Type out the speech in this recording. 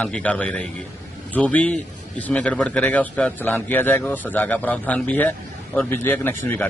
की कार्रवाई रहेगी। जो भी इसमें गड़बड़ करेगा उसका चालान किया जाएगा और सजा का प्रावधान भी है और बिजली का कनेक्शन भी काटा।